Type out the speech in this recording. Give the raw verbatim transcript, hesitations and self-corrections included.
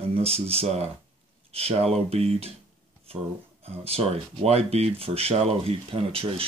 And this is uh, shallow bead for, uh, sorry, wide bead for shallow heat penetration.